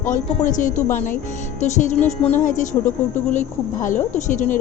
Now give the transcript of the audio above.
অল্প করে যেহেতু বানাই তো সেই জন্য মনে হয় যে ছোটো কৌটোগুলোই খুব ভালো, তো সেই জন্য।